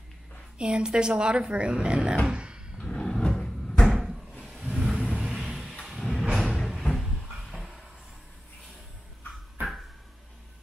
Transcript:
And there's a lot of room in them.